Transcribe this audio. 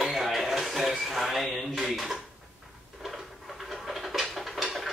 Issing.